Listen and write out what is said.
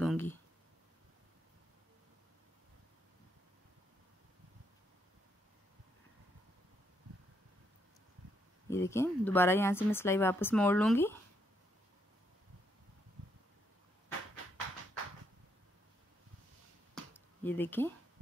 दूंगी। ये देखें, दोबारा यहाँ से मैं सिलाई वापस मोड़ लूँगी। ये देखें।